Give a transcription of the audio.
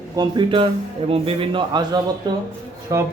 Computer এবং বিভিন্ন আসবাবপত্র সব।